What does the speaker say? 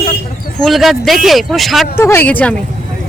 ফুল গাছ দেখে পুরো সার্থক হয়ে গেছি আমি।